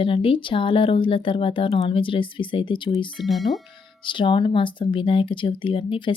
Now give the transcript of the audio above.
అండి. చాలా రోజుల తర్వాత non veg recipes అయితే చూపిస్తున్నాను. శ్రావణ మాసం, వినాయక చవితి ఇవన్నీ.